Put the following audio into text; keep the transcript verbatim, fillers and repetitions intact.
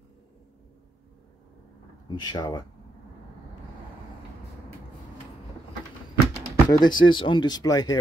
And shower. So this is on display here.